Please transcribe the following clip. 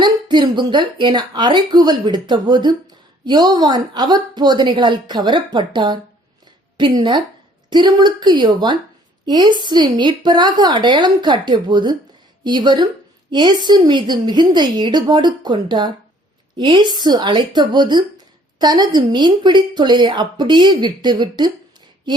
மனம் திரும்புங்கள் என அறைகூவல் விடுத்தபோது யோவான் அவர் போதனைகளால் கவரப்பட்டார். பின்னர் திருமுழுக்கு யோவான் இயேசுவை மீட்பராக அடையாளம் காட்டிய போது இவரும் இயேசு மீது மிகுந்த ஈடுபாடு கொண்டார். இயேசு அழைத்தபோது தனது மீன்பிடி தொழிலை அப்படியே விட்டுவிட்டு.